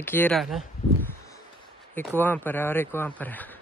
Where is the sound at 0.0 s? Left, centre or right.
Centre.